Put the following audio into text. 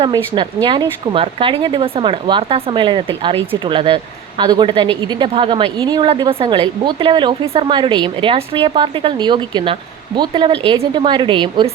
Commissioner Gyanesh Kumar കഴിഞ്ഞ ദിവസമാണ് വാർത്താസമ്മേളനത്തിൽ അറിയിച്ചിട്ടുള്ളത്. അതുകൊണ്ട് തന്നെ ഇതിന്റെ ഭാഗമായി ഇനിയുള്ള ദിവസങ്ങളിൽ ബൂത്ത് ലെവൽ ഓഫീസർമാരുടെയും രാഷ്ട്രീയ പാർട്ടികൾ നിയോഗിക്കുന്ന ബൂത്ത് ലെവൽ ഏജന്റുമാരുടെയും ഒരു